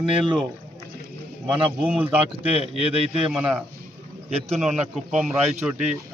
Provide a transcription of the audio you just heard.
నీళ్లు మన భూములు తాకితే ఏదైతే మన ఎత్తున ఉన్న కుప్పం, రాయచోటి,